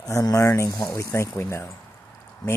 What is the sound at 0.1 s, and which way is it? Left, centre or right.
Speech, left.